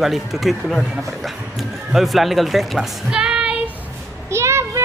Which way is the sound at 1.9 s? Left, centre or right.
Centre.